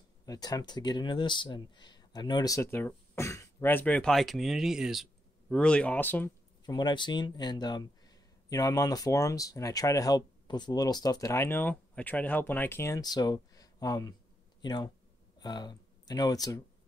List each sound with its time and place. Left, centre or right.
0.2 s speech: centre